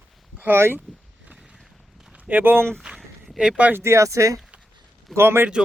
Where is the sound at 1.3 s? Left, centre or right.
Centre.